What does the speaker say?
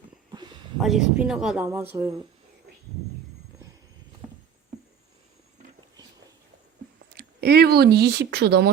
아직 spinner가 남아서요. 1분 20초 넘었.